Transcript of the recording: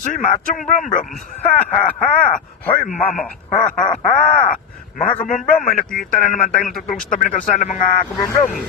Si Machong Brum Brum. Ha ha ha! Hoy mama! Ha ha ha! Mga kabrum-brum, may nakita na naman tayong natutulog sa tabi ng kalsada, mga kabrum-brum.